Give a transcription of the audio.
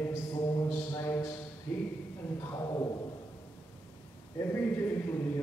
Thorns, snakes, heat and cold. Every difficulty.